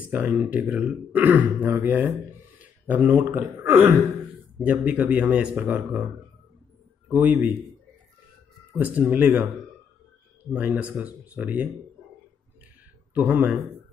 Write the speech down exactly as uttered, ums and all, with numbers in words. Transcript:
इसका इंटीग्रल आ गया है। अब नोट करें, जब भी कभी हमें इस प्रकार का कोई भी क्वेश्चन मिलेगा माइनस का, सॉरी ये, तो हमें।